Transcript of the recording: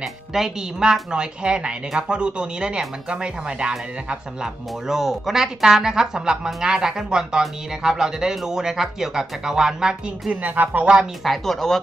เนี่ยได้ดีมากน้อยแค่ไหนนะครับพอดูตัวนี้แล้วเนี่ยมันก็ไม่ธรรมดาเลยนะครับสำหรับโมโลก็น่าติดตามนะครับสำหรับมังงะดราก้อนบอลตอนนี้นะครับเราจะได้รู้นะครับเกี่ยวกับจักรวาลมากยิ่งขึ้นนะครับเพราะว่ามีสายตรวจอว